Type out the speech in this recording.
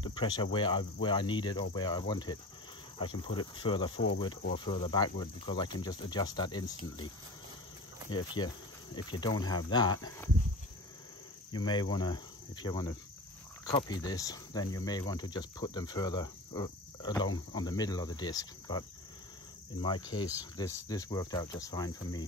The pressure where I need it or where I want it. I can put it further forward or further backward because I can just adjust that instantly. If you don't have that, you may want to, if you want to copy this, then you may want to just put them further along on the middle of the disc. But in my case, this worked out just fine for me.